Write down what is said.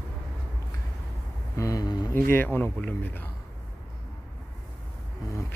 이게 오노블루입니다.